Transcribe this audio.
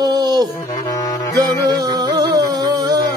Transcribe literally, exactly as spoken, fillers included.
Of canım.